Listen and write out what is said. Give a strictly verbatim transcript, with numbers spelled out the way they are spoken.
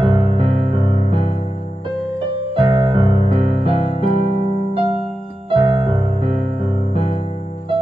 (no speech)